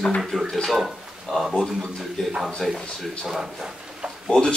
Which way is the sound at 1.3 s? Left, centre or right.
Centre.